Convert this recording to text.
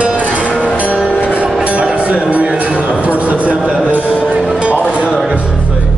Like I said, we are our first attempt at this all together, I guess you could say.